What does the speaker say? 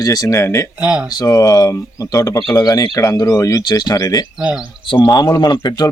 చేసిందే అండి. సో తోట పక్కలో కానీ ఇక్కడ అందరూ యూజ్ చేసినారు ఇది. సో మామూలు మనం పెట్రోల్.